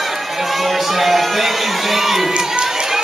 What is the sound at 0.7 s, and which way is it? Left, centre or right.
Crowd, centre.